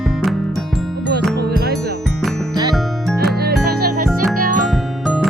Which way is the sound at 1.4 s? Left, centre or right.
Right.